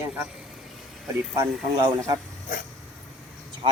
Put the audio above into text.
ครับ ผลิตภัณฑ์ของเรานะครับ